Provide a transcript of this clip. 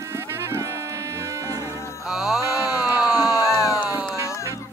Oh.